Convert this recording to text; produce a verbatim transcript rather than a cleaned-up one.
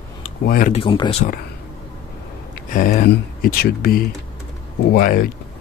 Wire the compressor, and it should be wired.